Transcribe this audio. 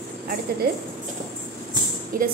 அடுத்தது இதை.